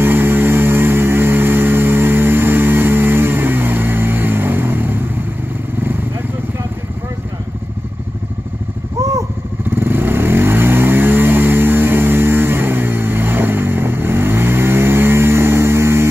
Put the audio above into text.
That's what stopped it the first time. Woo!